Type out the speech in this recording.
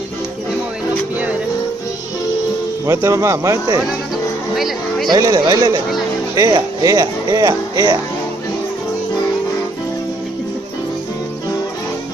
Quiere mover los pies, ¿verdad? Muévete, mamá, muévete. No, no, no. Báilale, báilale, báilale. Ea, ea, ea, ea.